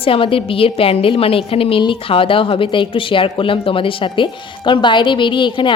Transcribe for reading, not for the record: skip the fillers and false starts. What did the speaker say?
আমাদের বিয়ের প্যান্ডেল, মানে এখানে মেনলি খাওয়া দাওয়া হবে, তাই একটু শেয়ার করলাম তোমাদের সাথে, কারণ বাইরে বেরিয়ে এখানে।